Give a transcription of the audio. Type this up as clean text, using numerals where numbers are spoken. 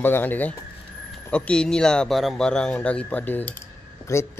Barang dia eh. Okey, inilah barang-barang daripada kereta.